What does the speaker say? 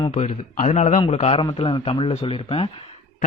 போயிடுது. அதனால தான் உங்களுக்கு ஆரம்பத்தில் நான் தமிழில் சொல்லியிருப்பேன்.